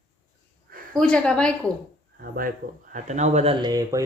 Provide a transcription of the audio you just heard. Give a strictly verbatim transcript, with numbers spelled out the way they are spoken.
पूजा का बायको? हा, बायको. आता नाव बदलले. पहिले.